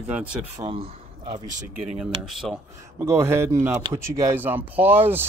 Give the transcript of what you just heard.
Prevents it from obviously getting in there. So I'm gonna go ahead and put you guys on pause.